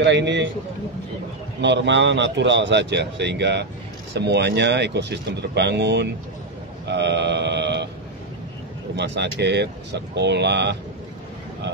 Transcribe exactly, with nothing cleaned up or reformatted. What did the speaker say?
Kira ini normal, natural saja, sehingga semuanya ekosistem terbangun, eh, rumah sakit, sekolah,